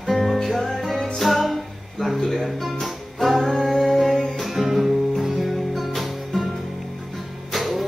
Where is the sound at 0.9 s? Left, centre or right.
Centre.